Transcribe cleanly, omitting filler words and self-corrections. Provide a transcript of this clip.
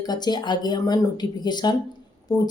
কাছে আগে আমার নোটিফিকেশান পৌঁছে।